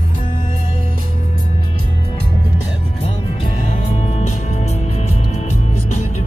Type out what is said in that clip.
Never come down. It's good to